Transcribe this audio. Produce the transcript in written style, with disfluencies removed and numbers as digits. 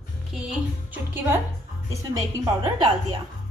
कि चुटकी भर इसमें बेकिंग पाउडर डाल दिया।